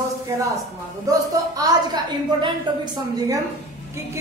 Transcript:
दोस्त कैलाश कुमार। तो दोस्तों आज का इंपॉर्टेंट टॉपिक समझेंगे हम कि।